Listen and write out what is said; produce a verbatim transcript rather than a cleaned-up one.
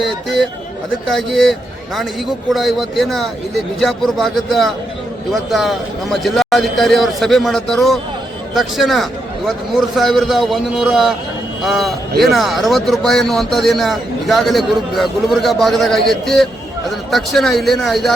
ಐತಿ. ಅದಕ್ಕಾಗಿ ನಾನು ಈಗೂ ಕೂಡ ಇವತ್ತೇನ ಇಲ್ಲಿ ಬಿಜಾಪುರ ಭಾಗದ ಇವತ್ತ ನಮ್ಮ ಜಿಲ್ಲಾಧಿಕಾರಿ ಅವರು ಸಭೆ ಮಾಡತ್ತಾರೋ, ತಕ್ಷಣ ಇವತ್ತು ಮೂರು ಸಾವಿರದ ಒಂದು ನೂರ ಆ, ಏನ ಅರವತ್ತು ರೂಪಾಯಿ ಅನ್ನುವಂಥದ್ದೇನ ಈಗಾಗಲೇ ಗುರು ಗುಲ್ಬರ್ಗ ಭಾಗದಾಗ ಆಗೈತಿ. ಅದನ್ನ ತಕ್ಷಣ ಇಲ್ಲೇನ ಐದಾರು.